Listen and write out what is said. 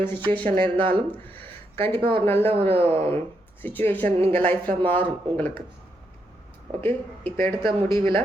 சுச்சுவேஷனில் இருந்தாலும் கண்டிப்பாக ஒரு நல்ல ஒரு சுச்சுவேஷன் நீங்கள் லைஃப்பில் மாறும் உங்களுக்கு. ஓகே, இப்போ எடுத்த முடிவில்.